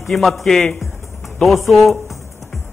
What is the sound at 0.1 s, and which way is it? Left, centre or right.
A man's voice, centre.